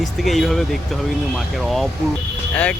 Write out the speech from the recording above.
নিচ থেকে এইভাবে দেখতে হবে কিন্তু মাকে, অপূর্ব এক।